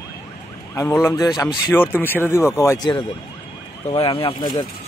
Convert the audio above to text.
আমি বললাম যে আমি শিওর তুমি ছেড়ে দিব, ভাই ছেড়ে দেন। তো ভাই আমি আপনাদের